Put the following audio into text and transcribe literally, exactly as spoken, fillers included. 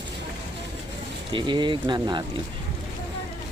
Tignan natin.